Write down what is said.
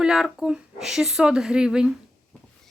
Окулярку 600 гривень.